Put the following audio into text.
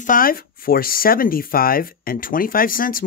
5 for 75 and 25 cents.